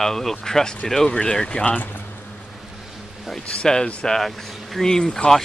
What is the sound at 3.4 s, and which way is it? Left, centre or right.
Speech, left.